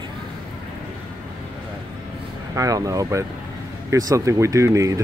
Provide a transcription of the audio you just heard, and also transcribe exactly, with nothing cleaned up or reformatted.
I don't know, but here's something we do need.